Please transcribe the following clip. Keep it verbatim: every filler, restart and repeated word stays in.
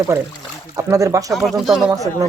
পারেন। আপনাদের বাসা পর্যন্ত আমরা মাছের পোনা।